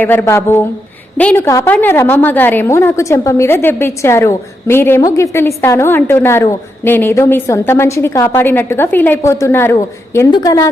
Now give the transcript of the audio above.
Driver బాబు, నేను కాపాడిన రమమ్మ గారేమో నాకు చెంప మీద దెబ్బిచ్చారు, మీరేమో గిఫ్టులు ఇస్తాను అంటున్నారు. నేనేదో మీ సొంత మనిషిని కాపాడినట్టుగా ఫీల్ అయిపోతున్నారు. ఎందుకలా?